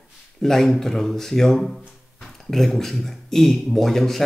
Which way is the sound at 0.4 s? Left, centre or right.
Centre.